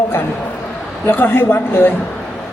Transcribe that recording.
กัน แล้วก็ให้วัดเลย